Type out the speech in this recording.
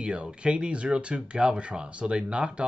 KD02 Galvatron. So they knocked